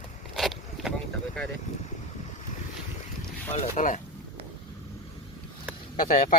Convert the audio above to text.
กล้องจับใกล้ๆดิ ว่าเหลือเท่าไหร่ กระแสไฟ